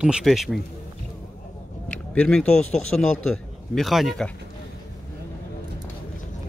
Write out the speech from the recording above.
65 000. 1996, механика.